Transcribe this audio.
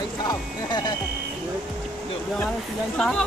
ये हमारे सीआई साहब।